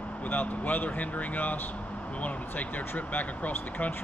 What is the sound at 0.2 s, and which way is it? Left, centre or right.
Speech, left.